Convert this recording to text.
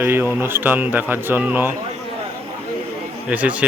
এই অনুষ্ঠান দেখার জন্য এসেছে।